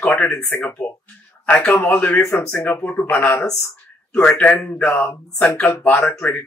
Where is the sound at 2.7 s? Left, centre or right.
Left.